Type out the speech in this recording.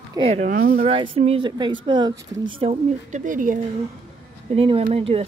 Okay, I don't own the rights to music, Facebook, so please don't mute the video. But anyway, I'm going to do a